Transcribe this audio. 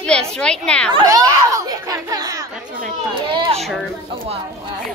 This right now. That's what I thought. Sure. Oh, wow.